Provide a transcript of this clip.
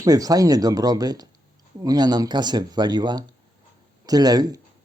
Mieliśmy fajny dobrobyt, Unia nam kasę wwaliła, tyle.